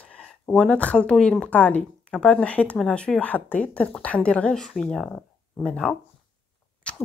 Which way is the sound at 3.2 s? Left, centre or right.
Left.